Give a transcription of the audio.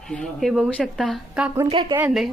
हे बघू शकता, काकून काय काय आणलंय.